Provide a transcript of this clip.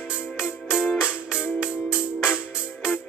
(no speech)